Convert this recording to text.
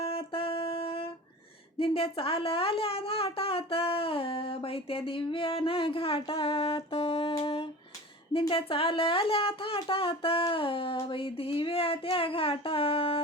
दिंड्या चालल्या थाटात बाई त्या दिव्यान घाटात. दिंड्या चालल्या थाटात बाई दिव्या त्या घाटात.